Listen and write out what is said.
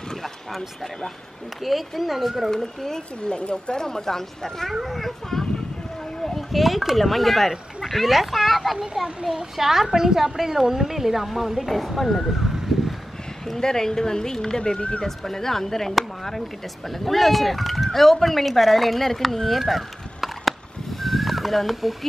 வா காமிச்சு தரேன் வா. இது கேக்குன்னு நினைக்கிறேன். இதில் கேக் இல்லை. இங்கே உட்கார அம்மா காமிச்சு தரேன். கேக் இல்லைம்மா, இங்கே பாரு. இதில் ஷேர் பண்ணி சாப்பிட. இதில் ஒன்றுமே இல்லை. இது அம்மா வந்து டெஸ்ட் பண்ணது. இந்த ரெண்டு வந்து இந்த பேபிக்கு டெஸ்ட் பண்ணது, அந்த ரெண்டு மாறனுக்கு டெஸ்ட் பண்ணது. உள்ளே வச்சிரு, அதை ஓப்பன் பண்ணி பாரு. அதில் என்ன இருக்குன்னு நீயே பாரு. இதில் வந்து பொக்கி.